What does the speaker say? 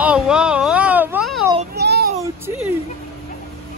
Oh, wow, wow, wow, wow, gee.